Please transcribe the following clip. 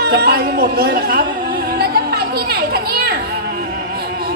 จะไปกันหมดเลยเหรอครับ แล้วจะไปที่ไหนคะเนี่ย